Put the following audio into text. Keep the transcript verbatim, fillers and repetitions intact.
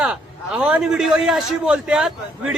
अहो, आणि व्हिडिओ ही अशी बोलत्यात. व्हिडिओ.